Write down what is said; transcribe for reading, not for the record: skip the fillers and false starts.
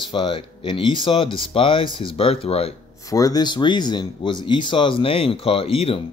And Esau despised his birthright. For this reason was Esau's name called Edom,